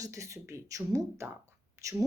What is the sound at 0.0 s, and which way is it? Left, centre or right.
A woman's voice, right.